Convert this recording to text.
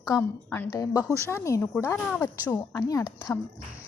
come అంటే బహుశా నేను కూడా రావచ్చు అని అర్థం.